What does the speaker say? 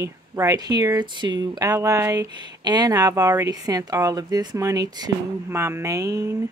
Right here to Ally, and I've already sent all of this money to my main.